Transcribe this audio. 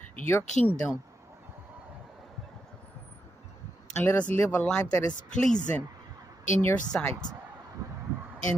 your kingdom. And let us live a life that is pleasing in your sight. In